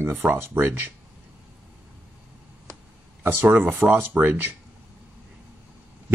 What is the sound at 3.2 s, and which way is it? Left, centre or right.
Speech, right.